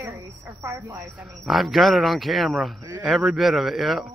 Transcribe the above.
Or fireflies, I mean. I've got it on camera. Every bit of it, yeah.